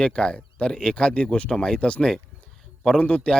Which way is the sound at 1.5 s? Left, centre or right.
Left.